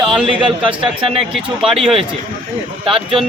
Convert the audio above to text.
Illegal কনস্ট্রাকশনে কিছু বাড়ি হয়েছে, তার জন্য।